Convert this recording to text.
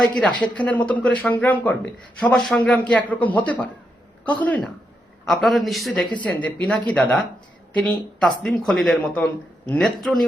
কি রাশেদ খানের মতন করে সংগ্রাম করবে? সবার সংগ্রাম কি একরকম হতে পারে? কখনোই না। আপনারা নিশ্চয়ই দেখেছেন যে পিনাকি দাদা তিনি তাসনিম খলিলের মতন নেত্র।